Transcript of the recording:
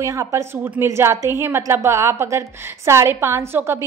यहाँ पर सूट मिल जाते हैं। मतलब आप अगर 550 का भी।